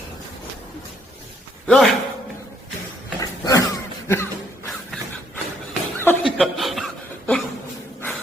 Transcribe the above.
야!